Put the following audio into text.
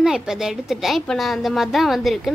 நான் இப்போ இதை எடுத்துட்டேன். இப்போ நான் அந்த மாதிரி தான் வந்திருக்கு.